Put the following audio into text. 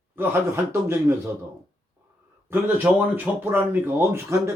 그 아주 활동적이면서도. 그러면서 정원은 촛불 아닙니까? 엄숙한데.